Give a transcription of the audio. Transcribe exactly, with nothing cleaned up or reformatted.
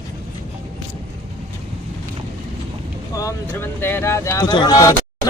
ఓం ధ్రువంతే రాజా.